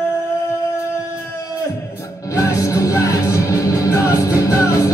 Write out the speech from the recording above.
Ash to ash, dust to dust.